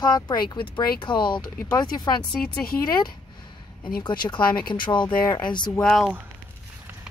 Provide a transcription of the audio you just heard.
Park brake with brake hold. Both your front seats are heated, and you've got your climate control there as well.